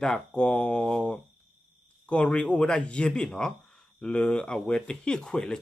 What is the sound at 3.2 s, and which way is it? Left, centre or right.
Speech, centre.